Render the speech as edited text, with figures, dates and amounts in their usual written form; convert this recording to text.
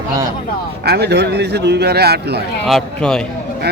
আমি ধরে নিয়েছি দুইবারে 8-9। 8-9।